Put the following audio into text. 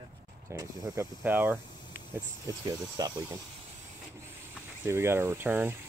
So you hook up the power. It's good. It stopped leaking. See, we got our return.